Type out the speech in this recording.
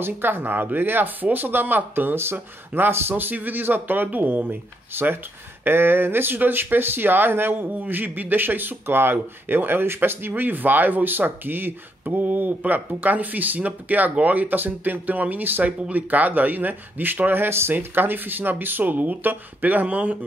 Encarnado. Ele é a força da matança na ação civilizatória do homem, certo? Nesses dois especiais, né, o gibi deixa isso claro. É uma espécie de revival isso aqui pro Carnificina, porque agora ele está sendo tem uma minissérie publicada aí, né, de história recente, Carnificina Absoluta, pelas mãos.